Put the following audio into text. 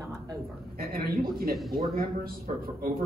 Not over. And are you looking at board members for